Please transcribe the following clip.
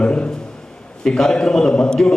ಈ ಕಾರ್ಯಕ್ರಮದ ಮಧ್ಯೋಡು.